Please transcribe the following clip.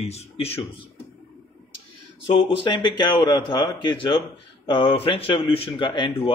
issues. So उस time पे क्या हो रहा था कि जब फ्रेंच रेवोल्यूशन का एंड हुआ।